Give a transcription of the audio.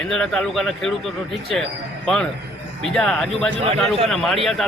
મેંદરડા તાલુકાના ખેડૂતો તો ઠીક છે, પણ બીજા આજુબાજુના તાલુકાના માળિયા.